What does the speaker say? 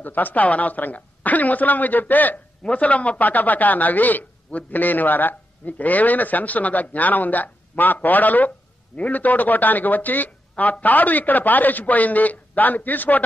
చస్తావు అనవసరంగా అని ముసలమ్మ చెప్తే ముసలమ్మ పకపక నవ్వి, బుద్ధి లేని వారా, నీకేమైనా సెన్స్ ఉన్నదా, జ్ఞానం ఉందా? మా కోడలు నీళ్లు తోడుకోవటానికి వచ్చి ఆ తాడు ఇక్కడ పారేసిపోయింది, దాన్ని తీసుకోవటానికి.